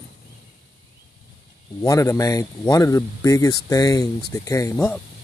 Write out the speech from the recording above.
One of the biggest things that came up.